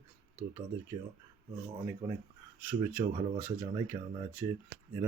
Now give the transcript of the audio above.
তো তাদেরকে অনেক অনেক শুভেচ্ছা ও ভালোবাসা জানাই, কেননা হচ্ছে এরা।